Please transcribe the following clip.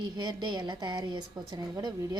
ఈ hair day ఎలా తయారు చేసుకోవచ్చు అనేది కూడా వీడియో.